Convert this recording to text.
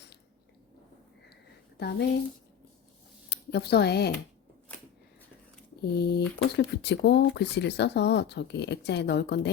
그 다음에 엽서에 이 꽃을 붙이고 글씨를 써서 저기 액자에 넣을 건데.